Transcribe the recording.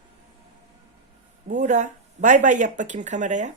Buğra, bay bay yap bakayım kameraya.